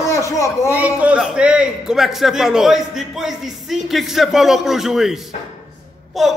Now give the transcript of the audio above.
Não achou a bola. Encostei. Como é que você falou? Depois de 5 O que você falou pro juiz? Pô,